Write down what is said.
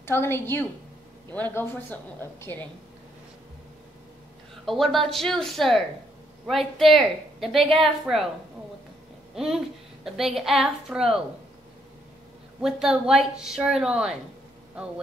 Talking to you. You want to go for something? I'm kidding. Oh, what about you, sir? Right there. The big afro. Oh, what the heck? The big afro. With the white shirt on. Oh, wait.